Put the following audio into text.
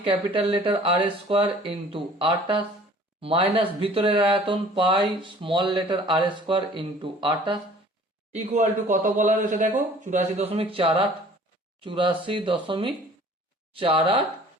Capital letter R square into 28 minus ভিতরের আয়তন pi small letter r square into 28 equal to কত বলা রয়েছে দেখো, 84.48, 84.48।